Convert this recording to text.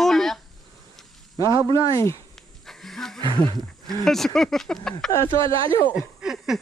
Nahabol na eh. So, layo.